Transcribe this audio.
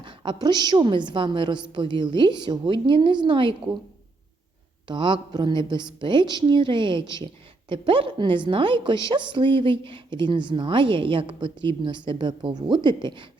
А про що ми з вами розповіли сьогодні Незнайку? Так, про небезпечні речі. Тепер Незнайко щасливий. Він знає, як потрібно себе поводити.